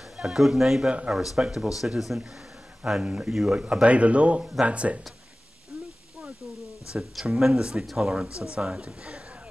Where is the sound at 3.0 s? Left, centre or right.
Right.